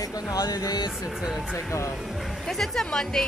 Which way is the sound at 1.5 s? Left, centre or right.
Left.